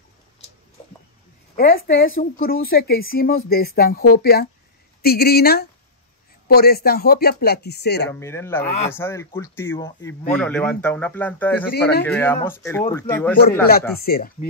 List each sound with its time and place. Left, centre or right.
1.6 s a woman's voice: left
8.1 s speech: centre
8.6 s a woman's voice: left
8.9 s speech: centre
13.7 s a woman's voice: left